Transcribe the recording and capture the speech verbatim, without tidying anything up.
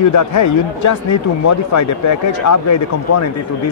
You that, hey, you just need to modify the package, upgrade the component into this.